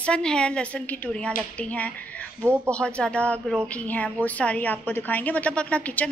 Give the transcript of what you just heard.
लहसुन है, लहसुन की तुरियाँ लगती हैं, वो बहुत ज़्यादा ग्रो की हैं, वो सारी आपको दिखाएंगे। मतलब अपना किचन।